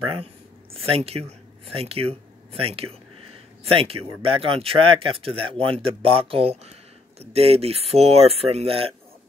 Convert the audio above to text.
Brown. Thank you, thank you, thank you. Thank you. We're back on track after that one debacle the day before from that